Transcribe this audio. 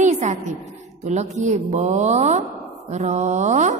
સાથે. તો લખીએ બ ર.